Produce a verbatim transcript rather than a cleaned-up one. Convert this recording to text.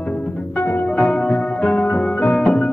(no speech)